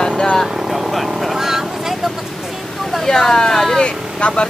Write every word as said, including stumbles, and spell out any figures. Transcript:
Ada. Wah, saya udah ke situ baru. Iya, jadi kabar.